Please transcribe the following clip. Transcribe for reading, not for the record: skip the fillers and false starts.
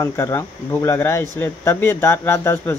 बंद कर रहा हूँ, भूख लग रहा है इसलिए। तब भी रात 10 बज।